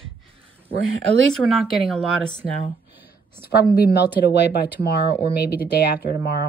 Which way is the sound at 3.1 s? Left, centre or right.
Left.